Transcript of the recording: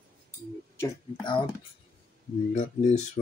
Check it out. We got this.